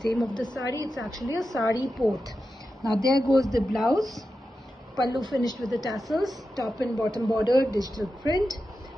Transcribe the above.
Same of the sari, it's actually a sari port. Now there goes the blouse. Pallu finished with the tassels, top and bottom border, digital print.